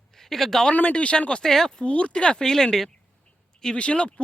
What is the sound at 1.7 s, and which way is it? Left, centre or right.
Speech, left.